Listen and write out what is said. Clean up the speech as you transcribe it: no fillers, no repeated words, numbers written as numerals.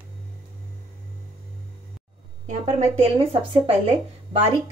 यहाँ पर मैं तेल में सबसे पहले बारीक